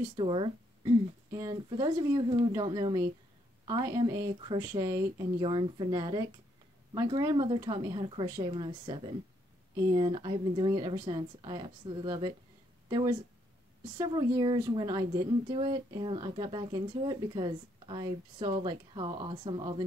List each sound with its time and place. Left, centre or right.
0.1 s a woman's voice: centre